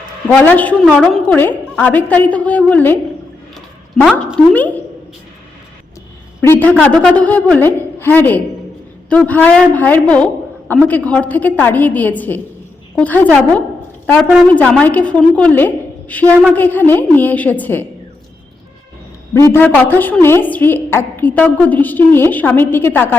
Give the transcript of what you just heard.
গলার সুর নরম করে আবেগতাড়িত হয়ে বললেন, মা তুমি? বৃদ্ধা কাঁদো কাঁদো হয়ে বললেন, হ্যাঁ রে, তোর ভাই আর ভাইয়ের বউ আমাকে ঘর থেকে তাড়িয়ে দিয়েছে, কোথায় যাব? তারপর আমি জামাইকে ফোন করলে সে আমাকে এখানে নিয়ে এসেছে। বৃদ্ধার কথা শুনে স্ত্রী এক কৃতজ্ঞ দৃষ্টি নিয়ে স্বামীর দিকে তাকাল।